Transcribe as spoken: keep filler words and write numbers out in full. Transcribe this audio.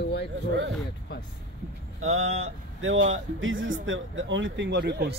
Wide road here to pass. Uh, there were. This is the, the only thing what we.